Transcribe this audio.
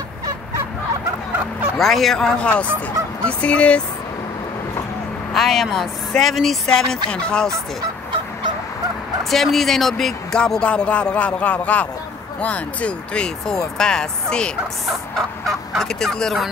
Right here on Halsted. You see this? I am on 77th and Halsted. Tell me these ain't no big gobble, gobble, gobble, gobble, gobble, gobble. 1, 2, 3, 4, 5, 6. Look at this little one.